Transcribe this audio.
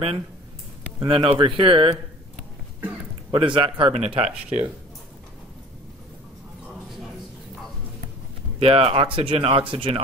And then over here, what is that carbon attached to? Yeah, oxygen, oxygen,